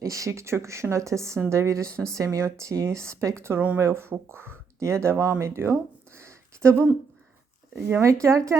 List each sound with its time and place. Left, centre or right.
0.0 s speech: right
4.8 s speech: right
5.4 s a sound: right
7.8 s speech: right
8.0 s speech: right